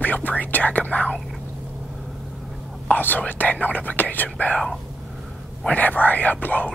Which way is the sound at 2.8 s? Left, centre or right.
Left.